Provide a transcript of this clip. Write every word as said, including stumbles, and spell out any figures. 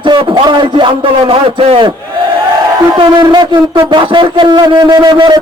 ফরাইজি আন্দোলন হয়েছে, তিতুমিররা কিন্তু বাঁশের কেল্লা নিয়ে নেমে পড়েছে।